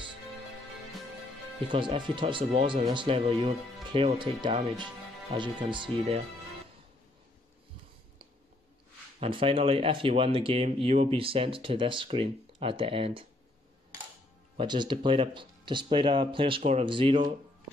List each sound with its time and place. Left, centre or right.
1.7 s speech: centre
9.2 s speech: right
14.6 s speech: centre